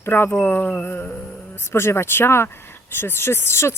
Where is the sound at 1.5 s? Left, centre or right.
Left.